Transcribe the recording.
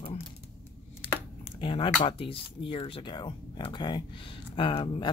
And I bought these years ago, okay, at